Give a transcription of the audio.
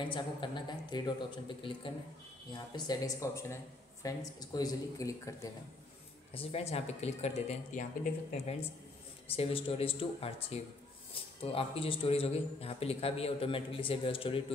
Friends आपको करना क्या है, 3 डॉट ऑप्शन पे क्लिक करना है, यहाँ पे सेटिंग्स का ऑप्शन है फ्रेंड्स, इसको इजीली क्लिक कर देना है। जैसे फ्रेंड्स यहाँ पे क्लिक कर देते हैं तो यहाँ पे देख सकते हैं friends save storage to archive, तो आपकी जो स्टोरेज होगी यहाँ पे लिखा भी है automatically save your storage to।